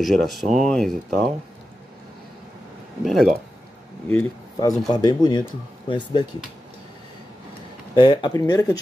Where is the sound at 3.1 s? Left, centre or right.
Centre.